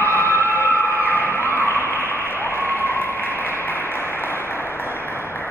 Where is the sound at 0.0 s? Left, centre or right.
Left.